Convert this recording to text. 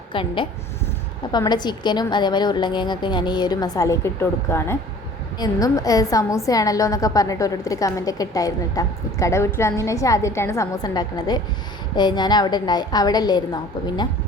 ഒക്കെ ഉണ്ട്. അപ്പോൾ നമ്മുടെ ചിക്കനും അതേപോലെ ഉരുളൻകിഴങ്ങൊക്കെ ഞാൻ ഈ ഒരു മസാലയ്ക്ക് ഇട്ട് കൊടുക്കുകയാണ്. എന്നും സമൂസയാണല്ലോ എന്നൊക്കെ പറഞ്ഞിട്ട് ഓരോരുത്തർ കമൻറ്റൊക്കെ ഇട്ടായിരുന്നു കേട്ടോ. ഇക്കടെ വീട്ടിൽ വന്നതിന് ശേഷം ആദ്യമായിട്ടാണ് സമൂസ ഉണ്ടാക്കുന്നത്. ഞാൻ അവിടെ അല്ലായിരുന്നോ, അപ്പോൾ പിന്നെ.